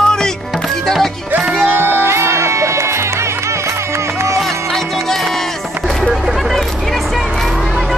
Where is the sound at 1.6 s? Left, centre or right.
Right.